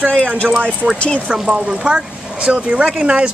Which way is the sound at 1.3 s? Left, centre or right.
Right.